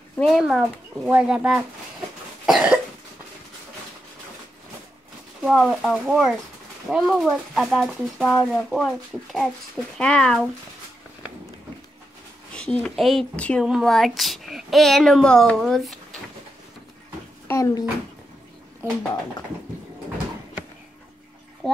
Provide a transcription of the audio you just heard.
Grandma was about to swallow a horse. Grandma was about to swallow a horse to catch the cow. She ate too much animals and bee and bug.